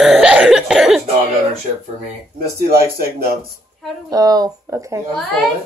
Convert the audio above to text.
Too much dog ownership for me. Misty likes eggnogs. How do we? Oh, okay. You unfold it.